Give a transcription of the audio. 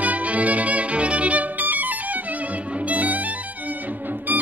(no speech)